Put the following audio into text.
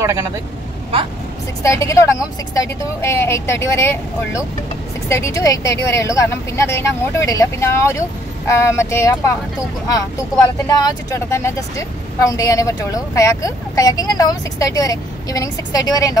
തുടങ്ങണത്. 6:30-ക്ക് തുടങ്ങും. 6:30 to 8:30 വരെ ഉള്ളൂ. 6:30 to 8:30 വരെ ഉള്ളൂ. കാരണം പിന്നെ അത് കഴിഞ്ഞ് അങ്ങോട്ട് വിടില്ല. പിന്നെ ആ ഒരു മറ്റേ ആ തൂക്കുപാലത്തിന്റെ ആ ചുറ്റുവട്ടം തന്നെ ജസ്റ്റ് റൗണ്ട് ചെയ്യാനേ പറ്റുള്ളൂ. കയാക്കിംഗ് ഉണ്ടാവും 6:30 വരെ, ഈവനിങ് 6:30 വരെ ഉണ്ടാവും.